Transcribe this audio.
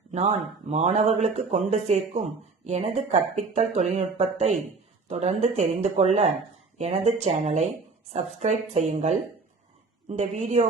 நான் மாணவர்களுக்கு கொண்டு சேர்க்கும் எனது கற்பித்தல் தொழில்நுட்பத்தை தொடர்ந்து தெரிந்து கொள்ள எனது சேனலை சப்ஸ்கிரைப் செய்யுங்கள். இந்த வீடியோ.